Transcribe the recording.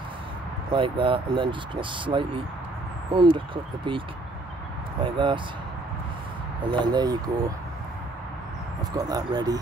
Like that, and then just going to slightly undercut the beak like that, and then there you go. I've got that ready.